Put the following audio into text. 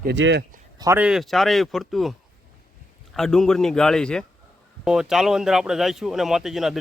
કે જે ફારે ચારેય ફરતું આ ડુંગરની ગાળી છે. તો ચાલો અંદર આપણે જઈશું અને માતાજીના.